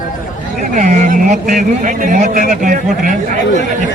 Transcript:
35 35 transport ರೀ.